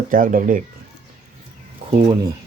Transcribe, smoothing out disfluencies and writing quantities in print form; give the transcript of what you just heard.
จักดอกเลขคู่นี่